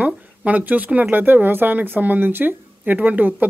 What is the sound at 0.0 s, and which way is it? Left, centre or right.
Speech, right.